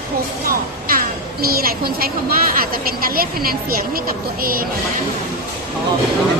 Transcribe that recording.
ทบต่อ มีหลายคนใช้คำว่าอาจจะเป็นการเรียกคะแนนเสียงให้กับตัวเองอย่างนี้ค่ะ